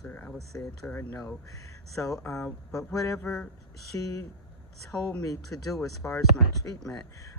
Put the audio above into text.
I was saying to her no. So, but whatever she told me to do as far as my treatment,